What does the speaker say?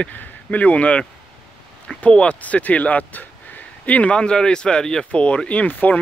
Miljoner på att se till att invandrare i Sverige får